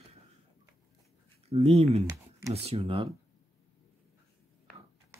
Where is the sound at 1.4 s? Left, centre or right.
Right.